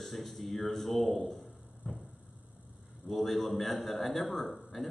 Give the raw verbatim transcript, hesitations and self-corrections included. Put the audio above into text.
sixty years old, will they lament that I never, I never